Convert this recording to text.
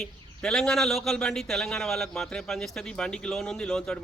Telangana local బండి, తెలంగాణ వాళ్ళకి మాత్రమే పనిచేస్తుంది. బండికి లోన్ ఉంది, లోన్ తోటి.